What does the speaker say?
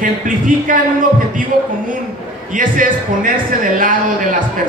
Ejemplifican un objetivo común y ese es ponerse del lado de las personas.